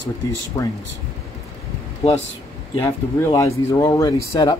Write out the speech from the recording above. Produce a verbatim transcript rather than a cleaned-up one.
With these springs. Plus, you have to realize these are already set up.